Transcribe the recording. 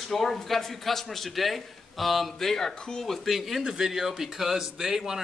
Store. We've got a few customers today. They are cool with being in the video because they want to